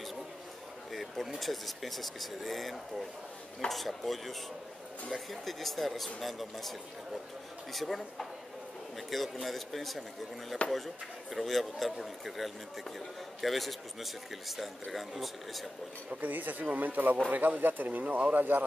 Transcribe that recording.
Mismo, por muchas despensas que se den, por muchos apoyos, la gente ya está razonando más el voto. Dice, bueno, me quedo con la despensa, me quedo con el apoyo, pero voy a votar por el que realmente quiero, que a veces pues no es el que le está entregando ese apoyo. Lo que dijiste hace un momento, la borregada ya terminó, ahora ya.